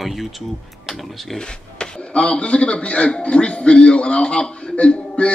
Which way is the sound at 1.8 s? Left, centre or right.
Left.